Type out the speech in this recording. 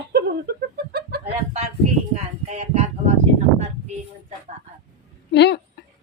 Walang parkingan, kaya gagawa siya ng parkingan sa taas.